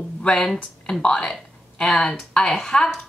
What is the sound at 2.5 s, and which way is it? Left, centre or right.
Speech, centre.